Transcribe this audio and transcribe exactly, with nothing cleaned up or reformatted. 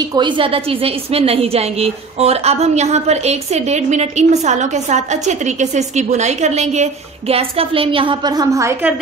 कोई ज़्यादा चीज़ें इसमें नहीं जाएंगी। और अब हम यहाँ पर एक से डेढ़ मिनट इन मसालों के साथ अच्छे तरीके से इसकी बुनाई कर लेंगे। गैस का फ्लेम यहाँ पर हम हाई कर।